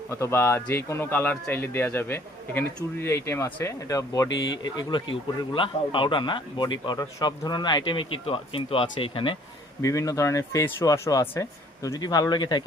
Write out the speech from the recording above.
অথবা যে কোনো কালার চাইলে দেওয়া যাবে। এখানে চুড়ির আইটেম আছে, এটা বডি, এগুলো কি উপরেরগুলা পাউডার না, বডি পাউডার, সব ধরনের আইটেমই কিন্তু আছে এখানে। বিভিন্ন ধরনের ফেস ওয়াশও আছে। তো যদি ভালো লেগে থাকে।